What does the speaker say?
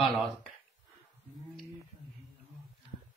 Lat dike.